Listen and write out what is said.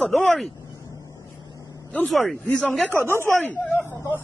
Don't worry. Don't worry. He's on record. Don't worry.